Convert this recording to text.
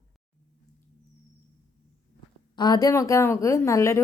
ആദ്യമൊക്കെ നമുക്ക് നല്ലൊരു